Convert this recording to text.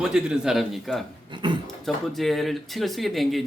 번째 들은 사람이니까 첫 번째를 책을 쓰게 된 게.